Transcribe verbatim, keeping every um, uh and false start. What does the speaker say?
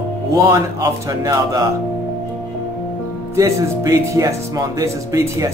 One after another. This is B T S's month. This is B T S.